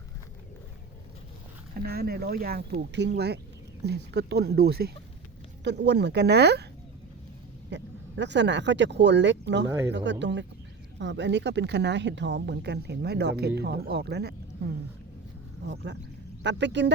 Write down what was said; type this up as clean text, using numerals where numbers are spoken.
คะน้าในล้อยางปลูกทิ้งไว้นี่ก็ต้นดูสิ ต้นอ้วนเหมือนกันนะ เนี่ยลักษณะเขาจะโคนเล็กเนาะ คะน้าเห็ดหอม แล้วก็ตรงนี้ อันนี้ก็เป็นคะน้าเห็ดหอมเหมือนกันเห็นไหมดอกเห็ดหอมออกแล้วเนี่ย ออกแล้ว ตัดไปกิน